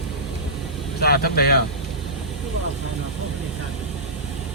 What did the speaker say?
สะอาดทั้งใดอ่ะ คือว่าภายนอกเขาไม่ขาด